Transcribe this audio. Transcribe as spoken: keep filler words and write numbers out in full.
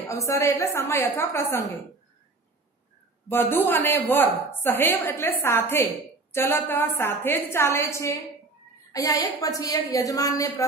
અવસરે એટલે સમય અથવા પ્રસંગે. વધુ અને વર, સહેવ એટલે સાથે, ચલત સાથે જ ચાલે છે. અહીંયા એક પછી એક યજમાનને.